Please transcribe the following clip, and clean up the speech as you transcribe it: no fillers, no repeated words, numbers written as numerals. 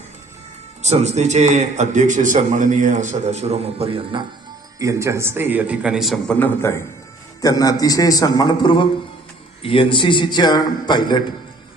संस्थेचे अध्यक्ष सन्माननीय सदाशिवराव मोपर यांच्या हस्ते या ठिकाणी संपन्न होत आहे. त्यांना अतिशय सन्मानपूर्वक NCCच्या पायलट.